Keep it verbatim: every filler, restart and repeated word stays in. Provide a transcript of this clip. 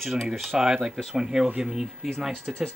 On either side, like this one here will give me these nice statistics.